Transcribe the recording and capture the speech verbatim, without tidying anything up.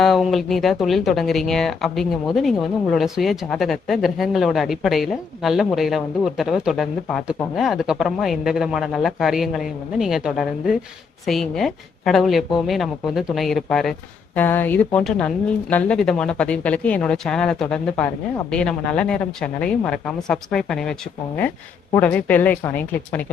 உங்களுக்கு நீ ஏதாவது தொழில் தொடங்குறீங்க அப்படிங்கும் போது நீங்கள் வந்து உங்களோட சுய ஜாதகத்தை கிரகங்களோட அடிப்படையில் நல்ல முறையில் வந்து ஒரு தடவை தொடர்ந்து பார்த்துக்கோங்க. அதுக்கப்புறமா எந்த விதமான நல்ல காரியங்களையும் வந்து நீங்கள் தொடர்ந்து செய்யுங்க. கடவுள் எப்போவுமே நமக்கு வந்து துணை இருப்பார். இது போன்ற நல் நல்ல விதமான பதிவுகளுக்கு என்னோட சேனலை தொடர்ந்து பாருங்கள். அப்படியே நம்ம நல்ல நேரம் சேனலையும் மறக்காமல் சப்ஸ்கிரைப் பண்ணி வச்சுக்கோங்க. கூடவே பெல் ஐக்கானையும் கிளிக் பண்ணிக்கோங்க.